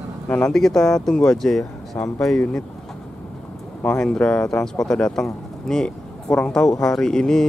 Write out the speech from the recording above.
Nah, nanti kita tunggu aja ya sampai unit Mahendra Transport datang. Ini kurang tahu hari ini.